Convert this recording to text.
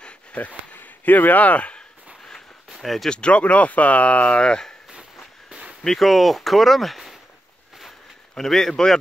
Here we are, just dropping off Meikle Quorum on the way to Blair.